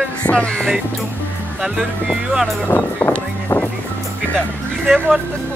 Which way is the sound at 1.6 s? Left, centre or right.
Centre.